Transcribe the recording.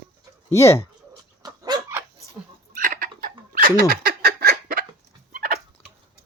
Ye. Kumno.